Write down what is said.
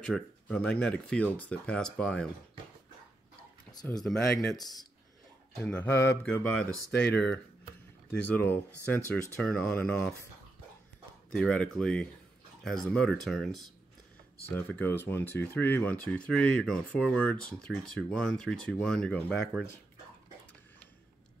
Magnetic fields that pass by them. So as the magnets in the hub go by the stator, these little sensors turn on and off theoretically as the motor turns. So if it goes 1, 2, 3, 1, 2, 3, you're going forwards, and 3, 2, 1, 3, 2, 1, you're going backwards.